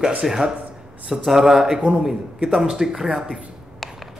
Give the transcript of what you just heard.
Sehat secara ekonomi. Kita mesti kreatif.